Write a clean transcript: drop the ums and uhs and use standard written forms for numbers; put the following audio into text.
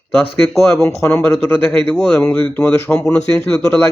তো আজকে ক এবং খ নম্বরের উত্তরটা দেখাই দেবো, এবং যদি তোমাদের সম্পূর্ণ সৃজনশীল উত্তরটা লাগে।